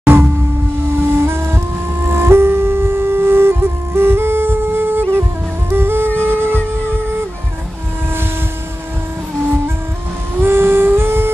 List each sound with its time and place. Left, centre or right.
0.0 s a sound: right
0.9 s music: right
10.4 s music: right